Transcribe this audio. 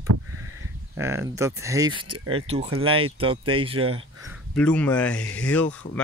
Dat heeft ertoe geleid dat deze bloemen heel